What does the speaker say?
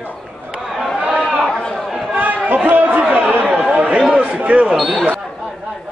Pa prođi ga, jebote! Imao si Keva na drugu.